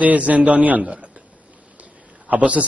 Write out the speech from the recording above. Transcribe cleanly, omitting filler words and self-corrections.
زندانیان دارد. عباس.